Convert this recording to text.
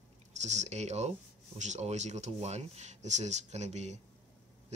So this is AO, which is always equal to 1. This is going to be